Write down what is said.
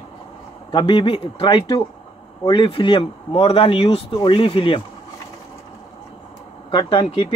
कभी भी try to only film, more than use only film. Cut and keep.